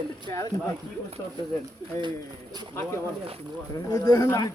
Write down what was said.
ভাই কি করতে হতেছেন? ওই দেখেন।